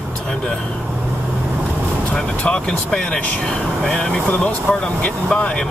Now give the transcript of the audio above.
Time to talk in Spanish. And I mean, for the most part, I'm getting by.